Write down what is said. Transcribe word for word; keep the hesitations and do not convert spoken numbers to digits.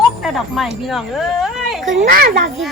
กแต่ดอกไม้พี่น้องเอ้ย ขึ้นมาแบบ